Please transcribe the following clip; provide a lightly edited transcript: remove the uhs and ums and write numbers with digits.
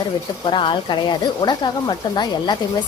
விட்டு போற ஆள் கிடையாது, உனக்காக மட்டும்தான் எல்லாத்தையுமே.